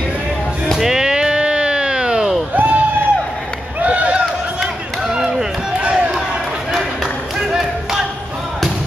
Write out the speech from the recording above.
Ew.